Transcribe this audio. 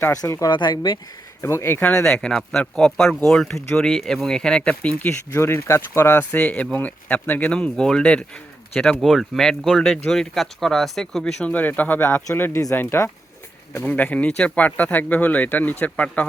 Tassel করা থাকবে। এবং এখানে দেখেন আপনার কপার গোল্ড জরি এবং এখানে একটা পিঙ্কিশ জরির কাজ করা আছে এবং আপনার একদম গোল্ডের, যেটা গোল্ড ম্যাট গোল্ডের জরির কাজ করা আছে, খুবই সুন্দর। এটা হবে আঁচলের ডিজাইনটা। এবং দেখেন নিচের পার্টটা থাকবে হলো এটা, নিচের পার্টটা।